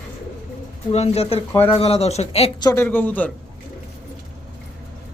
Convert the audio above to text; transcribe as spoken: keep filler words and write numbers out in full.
পুরান জাতের খয়রা গলা দর্শক, এক চটের কবুতর।